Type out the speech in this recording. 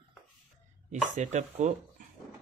इस सेटअप को।